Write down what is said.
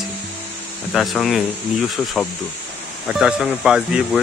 আর তার সঙ্গে নিজস্ব শব্দ, আর তার সঙ্গে পাশ দিয়ে বয়ে।